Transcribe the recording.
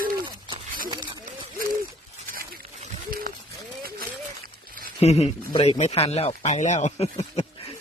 เบรกไม่ทันแล้วไปแล้ว